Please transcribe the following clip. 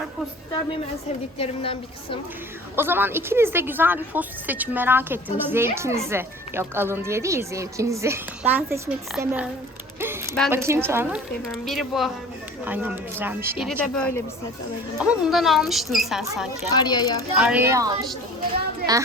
Postitler benim en sevdiklerimden bir kısım. O zaman ikiniz de güzel bir post seçin, merak ettim zevkinizi. Yok alın diye değil, zevkinizi. Ben seçmek istemiyorum. Ben de Bakayım Tuana. seviyorum. Biri bu. Aynen, bu güzelmiş gerçekten. Biri de böyle bir set alırdım. Ama bundan almıştın sen sanki. Arya'ya. Araya almıştın.